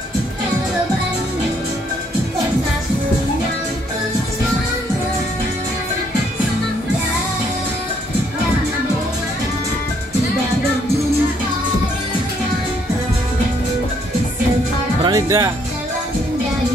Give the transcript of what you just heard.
Halo Bandung, kota kenang kenangan. Sudah lama beta tidak berjumpa dengan kau. Sekarang Pralinda. Telah menjadi.